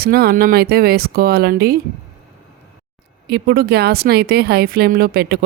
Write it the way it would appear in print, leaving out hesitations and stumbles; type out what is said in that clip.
అన్నం అయితే వేసుకోవాలండి. ఇప్పుడు గ్యాస్ని అయితే హై ఫ్లేమ్లో పెట్టుకో.